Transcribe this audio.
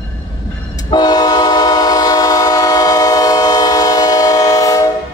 (no speech)